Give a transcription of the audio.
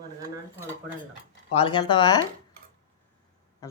పాలకి వెళ్తావా?